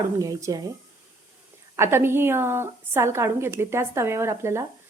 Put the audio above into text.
काढून घ्यायची आहे. आता मी ही साल काढून घेतली. त्याच तव्यावर आपल्याला